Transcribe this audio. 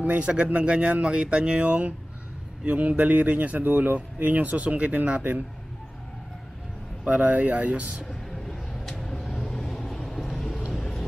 Naisagad ng ganyan, makita nyo yung daliri niya sa dulo. Yun yung susungkitin natin para iayos.